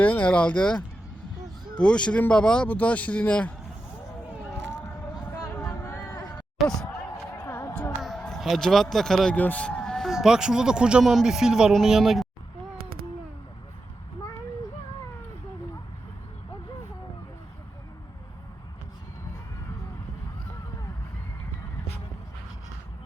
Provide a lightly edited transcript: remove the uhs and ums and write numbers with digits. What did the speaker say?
Herhalde. Bu Şirin Baba, bu da Şirine. Hacivat'la Karagöz. Bak şurada da kocaman bir fil var. Onun yanına.